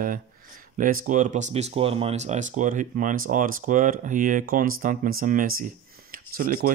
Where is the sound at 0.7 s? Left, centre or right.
Right.